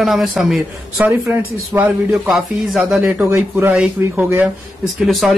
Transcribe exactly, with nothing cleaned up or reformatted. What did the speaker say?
नाम है Sameer. Sorry friends, इस बार वीडियो काफी ज्यादा लेट हो गई, पूरा एक वीक हो गया, इसके लिए सॉरी।